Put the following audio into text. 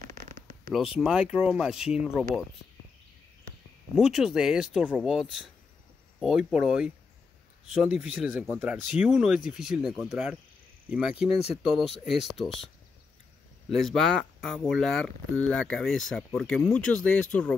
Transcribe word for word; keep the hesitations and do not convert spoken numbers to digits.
Los Micro Machine Robots. Muchos de estos robots hoy por hoy son difíciles de encontrar. Si uno es difícil de encontrar, imagínense todos estos. Les va a volar la cabeza porque muchos de estos robots